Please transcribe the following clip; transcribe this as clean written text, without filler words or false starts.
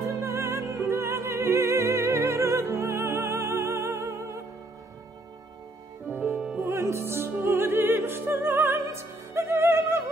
Und zu dem Strand, dem